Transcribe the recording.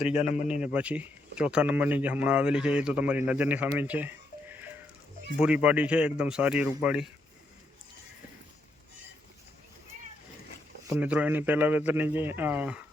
ત્રીજા નંબરની ને પછી ચોથા નંબરની જે હમણાં આવેલી છે એ તો તમારી નજરની સામે જ છે. ભૂરી પાડી છે, એકદમ સારી રૂપાળી. તો મિત્રો, એની પહેલાં વેતરની જે આ